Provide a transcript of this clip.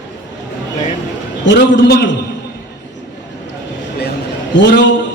ഓരോ കുടുംബങ്ങളും ഓരോ